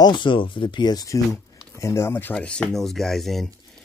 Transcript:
Also for the PS2, and I'm going to try to send those guys in.